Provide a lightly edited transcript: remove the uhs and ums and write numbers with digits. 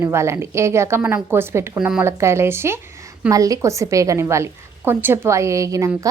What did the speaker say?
వేగాక మనం కోసి పెట్టుకున్న ములక్కాయలు వేసి మళ్ళీ కొద్దిసేపు వేగనివ్వాలి. కొంచెం వేగినాక.